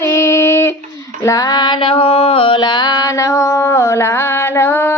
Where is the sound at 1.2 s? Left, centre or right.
Left.